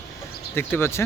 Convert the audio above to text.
দেখতে পাচ্ছেন।